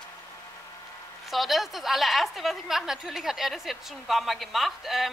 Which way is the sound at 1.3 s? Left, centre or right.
Centre.